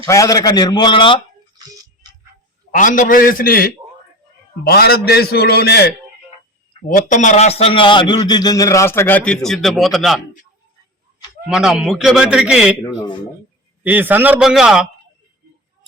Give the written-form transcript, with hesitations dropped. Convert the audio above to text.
పేదరిక నిర్మూలన, ఆంధ్రప్రదేశ్ని భారతదేశంలోనే ఉత్తమ రాష్ట్రంగా, అభివృద్ధి చెందిన రాష్ట్రంగా తీర్చిదిద్దబోతున్న మన ముఖ్యమంత్రికి ఈ సందర్భంగా.